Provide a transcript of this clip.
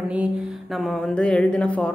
பண்ணி நம்ம வந்து எழுதின.